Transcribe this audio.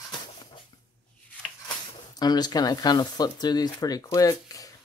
I'm just going to kind of flip through these pretty quick.